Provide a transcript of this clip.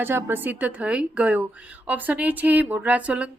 રાજા પ્રસિદ્ધ થઈ ગયો? ઓપ્શન એ છે મૂળરાજ સોલંકી.